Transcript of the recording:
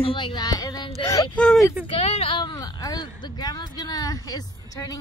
I'm like that, and then they're like, it's good. The grandma's is turning.